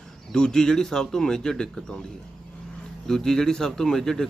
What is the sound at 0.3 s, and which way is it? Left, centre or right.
Speech, centre.